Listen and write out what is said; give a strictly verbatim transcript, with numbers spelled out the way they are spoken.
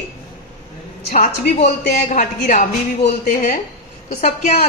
छाछ भी बोलते हैं, घाट की राबड़ी भी बोलते हैं। तो सबके यहाँ।